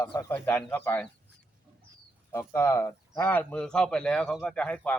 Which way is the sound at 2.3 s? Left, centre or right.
Centre.